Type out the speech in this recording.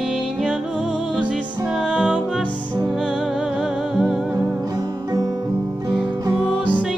Minha luz e salvação. O